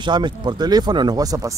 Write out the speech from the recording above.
Llames por teléfono, nos vas a pasar.